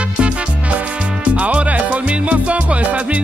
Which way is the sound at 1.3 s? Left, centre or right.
Right.